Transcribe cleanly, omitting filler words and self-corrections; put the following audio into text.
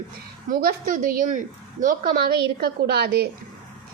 முகஸ்துதியும் நோக்கமாக இருக்கக்கூடாது.